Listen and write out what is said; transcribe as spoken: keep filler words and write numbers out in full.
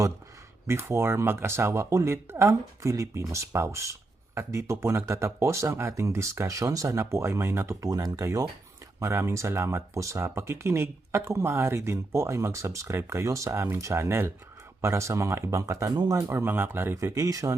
Before mag-asawa ulit ang Filipino spouse. At dito po nagtatapos ang ating discussion. Sana po ay may natutunan kayo. Maraming salamat po sa pakikinig at kung maaari din po ay mag-subscribe kayo sa aming channel. Para sa mga ibang katanungan or mga clarification.